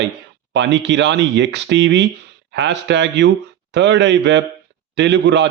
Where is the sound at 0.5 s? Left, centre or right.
Right.